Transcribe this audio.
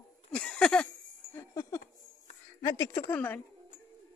Ma-TikTok ka man.